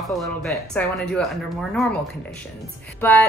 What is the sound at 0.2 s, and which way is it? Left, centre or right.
Speech, centre.